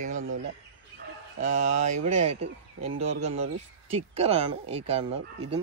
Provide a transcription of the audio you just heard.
കാര്യങ്ങളൊന്നുമില്ല. ഇവിടെയായിട്ട് എൻടോർക്ക് എന്നൊരു സ്റ്റിക്കറാണ് ഈ കാണുന്നത്. ഇതും.